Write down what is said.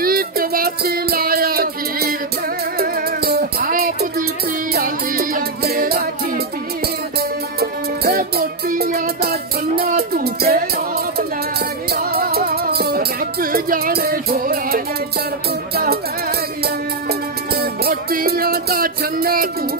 اک واسی لایا کھیر دے، آپ دی پیالی اگے رکھی پیر دے۔ اے بوٹیاں دا چھنا دھو کے آپ لے گیا۔ رب جانے شورا ایدھر بوٹا پے گیا۔ بوٹیاں دا چھنا دھو۔